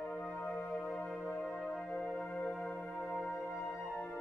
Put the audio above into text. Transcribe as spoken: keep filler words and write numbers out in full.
(no speech)